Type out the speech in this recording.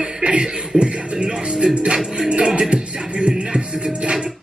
Hey, we got the knocks at the door. Go get the chop, you hear knocks at the door.